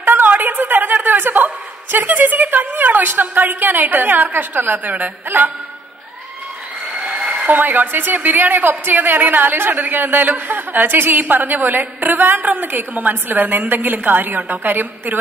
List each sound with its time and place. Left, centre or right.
0.0 s a woman's voice: right
7.2 s a sound: centre
7.4 s a woman's voice: right